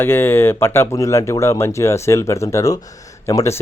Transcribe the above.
అలాగే పట్టాపుంజులు లాంటివి కూడా మంచిగా సేల్ పెడుతుంటారు. ఏమంటే.